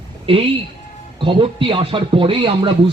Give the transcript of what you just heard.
এই খবরটি আসার পরেই আমরা।